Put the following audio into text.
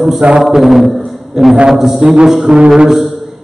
From South Bend and have distinguished careers.